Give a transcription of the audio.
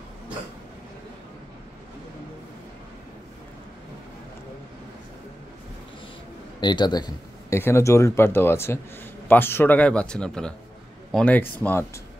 এইটা দেখেন, এখানে জরির পাড় দেওয়া আছে, 500 টাকায় পাচ্ছেন আপনারা, অনেক স্মার্ট।